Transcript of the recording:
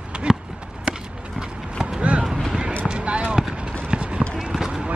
Tayo.